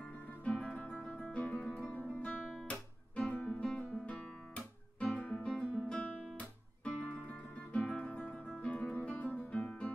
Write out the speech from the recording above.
(no speech)